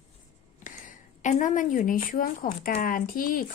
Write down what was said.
แอนว่ามันอยู่ในช่วงของการที่